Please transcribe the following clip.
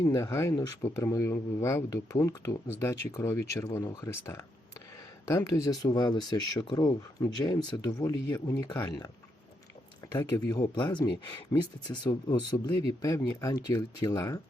Негайно ж попрямував до пункту здачі крові Червоного Хреста. Там то й з'ясувалося, що кров Джеймса доволі є унікальна, так як в його плазмі містяться особливі певні антитіла.